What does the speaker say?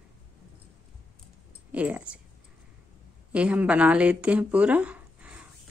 ये ऐसे ये हम बना लेते हैं पूरा।